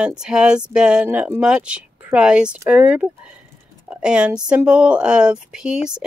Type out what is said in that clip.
Has been much prized herb and symbol of peace.